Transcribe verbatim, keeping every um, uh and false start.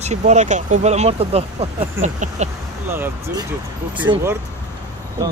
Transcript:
شي بركة قبل عمر الدار. والله غير تزوجت بوكي ورد.